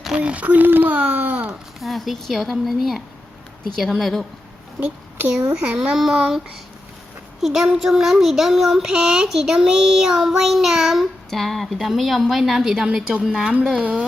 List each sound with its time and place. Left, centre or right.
0.2 s speech: right
1.8 s a woman's voice: centre
4.8 s a woman's voice: right
5.3 s child singing: centre
7.4 s a woman's voice: centre
7.8 s child singing: centre
11.3 s a woman's voice: centre
12.8 s child singing: centre